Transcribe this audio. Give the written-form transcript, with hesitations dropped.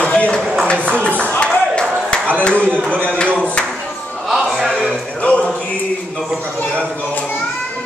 Fiesta con Jesús. Aleluya, gloria a Dios. Estamos aquí no por casualidad, sino